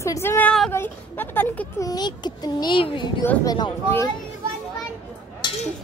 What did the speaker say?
फिर से मैं आ गई। मैं पता नहीं कितनी कितनी वीडियोस बनाऊंगी।